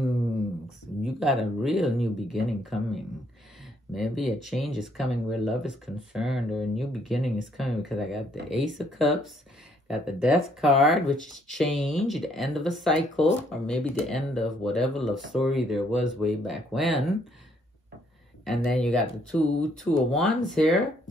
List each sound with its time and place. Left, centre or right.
1.0 s speech: centre
18.4 s speech: centre